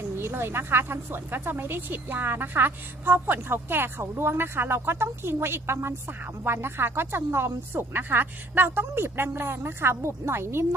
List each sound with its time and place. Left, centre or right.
0.1 s a woman's voice: right